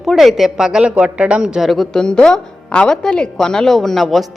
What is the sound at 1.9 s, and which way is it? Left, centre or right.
A woman's voice, centre.